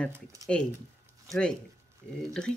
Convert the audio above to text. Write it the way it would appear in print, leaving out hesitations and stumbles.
Heb ik 1, 2, 3.